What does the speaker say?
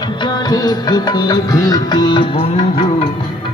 জলে ভিতে ভিতে বন্ধু।